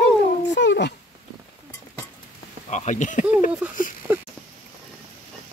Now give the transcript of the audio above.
サウナ。あ、はいね。